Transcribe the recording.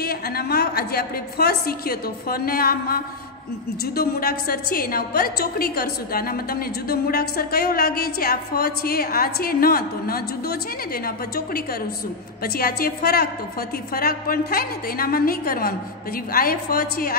આનામાં આજે આપણે ફ શીખ્યો તો ફને આમાં જુદો મૂળાક્ષર છે, એના ઉપર ચોકડી કરશું. તો આનામાં તમને જુદો મૂળાક્ષર કયો લાગે છે? આ ફ છે, આ છે ન, તો ન જુદો છે ને, તો એના ઉપર ચોકડી કરશું. પછી આ છે ફરાક, તો ફથી ફરાક પણ થાય ને, તો એનામાં નહીં કરવાનું. પછી આ એ ફ છે.